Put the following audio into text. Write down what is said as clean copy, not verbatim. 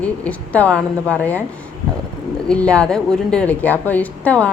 ഇഷ്ടമാണെന്ന് പറയാൻ ഇല്ലാതെ ഉരുണ്ട് കളിക്കുക. അപ്പോൾ ഇഷ്ടമാണ്.